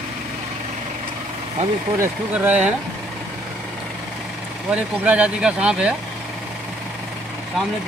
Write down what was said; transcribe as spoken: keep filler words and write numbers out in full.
हम इसको रेस्क्यू कर रहे हैं और ये कोबरा जाति का सांप है। सामने।